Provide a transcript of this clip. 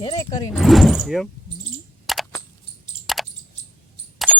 ઘેરે કરી નાખે. એમ.